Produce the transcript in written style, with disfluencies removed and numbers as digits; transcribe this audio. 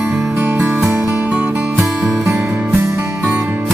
(no speech)